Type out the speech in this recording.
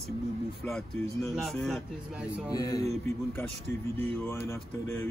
Ti boubou flatteuse, you know what I'm saying? Flatteuse, bagay sa. Yeah, epi pou n ka choute videyo and after that.